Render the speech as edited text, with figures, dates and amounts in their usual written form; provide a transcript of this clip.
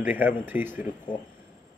They haven't tasted a call.